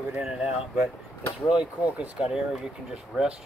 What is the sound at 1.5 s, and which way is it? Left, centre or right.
Speech, centre.